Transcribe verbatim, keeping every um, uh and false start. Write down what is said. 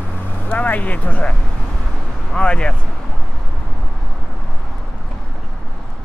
Давай едь уже. Молодец.